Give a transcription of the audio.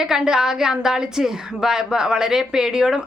കണ്ട് ആകെ അന്താളിച്ച് വളരെ പേടിയോടും.